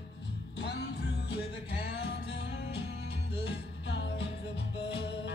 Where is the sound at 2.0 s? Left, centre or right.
Left.